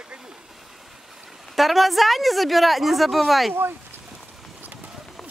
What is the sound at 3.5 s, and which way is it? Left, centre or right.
Speech, right.